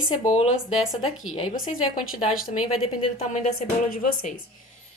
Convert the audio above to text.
Cebolas dessa daqui. Aí vocês veem a quantidade também, vai depender do tamanho da cebola de vocês.